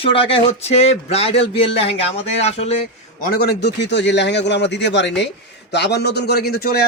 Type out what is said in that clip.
টাকায় হচ্ছে ব্রাইডাল বিয়ের লেহেঙ্গা। আমাদের আসলে অনেক অনেক দুঃখিত যে লেহেঙ্গাগুলো আমরা দিতে পারিনি, তো আবার নতুন করে কিন্তু চলে।